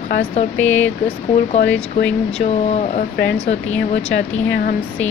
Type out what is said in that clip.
ख़ास तौर पे school college going जो फ्रेंड्स होती हैं वो चाहती हैं हम।